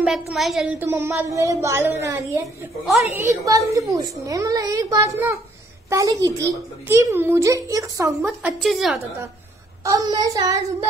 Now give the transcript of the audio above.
Back to my channel. तो मम्मा अभी मेरे बाल बना रही है और एक बात मुझे पूछनी है, मतलब एक बात ना पहले की थी कि मुझे एक सॉन्ग बहुत अच्छे से आता था। अब मैं शायद।